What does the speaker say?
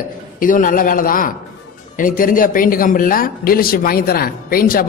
இதுவும் நல்ல வேலை தான். எனக்கு தெரிஞ்ச பெயிண்ட் கம்பெனியில் டீலர்ஷிப் வாங்கி தரேன். Paint shop.